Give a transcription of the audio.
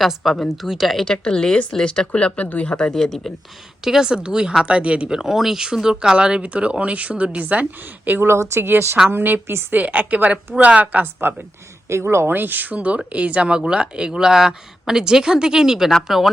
কাজ পাবেন দুইটা। এটা একটা লেস, লেসটা খুলে আপনি দুই হাতায় দিয়ে দিবেন, ঠিক আছে? দুই হাতায় দিয়ে দিবেন। অনেক সুন্দর কালারের ভিতরে অনেক সুন্দর ডিজাইন। এগুলো হচ্ছে গিয়ে সামনে পিছে একেবারে পুরা কাজ পাবেন। এগুলো অনেক সুন্দর এই জামাগুলা। এগুলা মানে যেখান থেকেই নিবেন আপনার।